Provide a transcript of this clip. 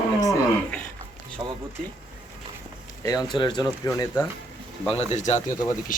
সভাপতি, এই অঞ্চলের জনপ্রিয় নেতা, বাংলাদেশ জাতীয়তাবাদী।